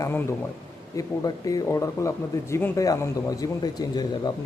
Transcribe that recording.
আনন্দময়। এই প্রোডাক্টটি অর্ডার করলে আপনাদের জীবনটাই আনন্দময়, জীবনটাই চেঞ্জ হয়ে যাবে। আপনার।